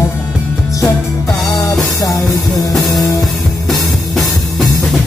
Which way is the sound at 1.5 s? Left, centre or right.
Left.